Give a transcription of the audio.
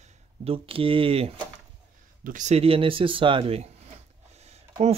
do que seria necessário aí. Como